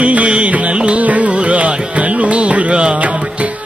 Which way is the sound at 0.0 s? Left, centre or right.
Right.